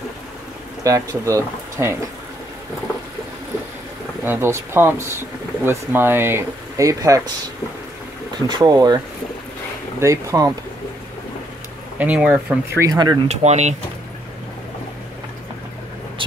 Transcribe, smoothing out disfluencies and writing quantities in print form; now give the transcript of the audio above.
Back to the tank. Now those pumps with my Apeks controller, they pump anywhere from 320 to